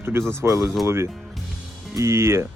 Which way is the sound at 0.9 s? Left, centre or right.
Right.